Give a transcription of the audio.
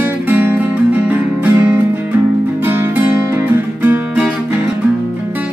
(no speech)